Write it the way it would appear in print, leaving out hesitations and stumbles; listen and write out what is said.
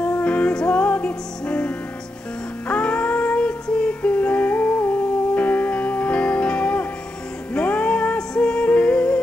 Tagit slut, allt i blå. När jag ser.